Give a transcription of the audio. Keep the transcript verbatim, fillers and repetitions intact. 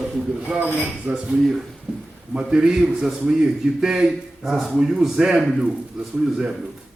Ту державу, за своїх матерів, за своїх дітей, за свою землю, за свою землю.